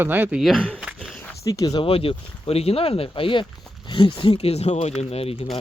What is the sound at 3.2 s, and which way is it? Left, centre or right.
Speech, left.